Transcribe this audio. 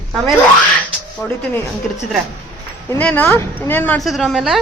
ಆಮೇಲೆ ಹೊಡಿತೀನಿ ಹಂಗೆ ಕಿರ್ಚಿದ್ರೆ. ಇನ್ನೇನು ಮಾಡಿಸಿದ್ರು ಆಮೇಲೆ?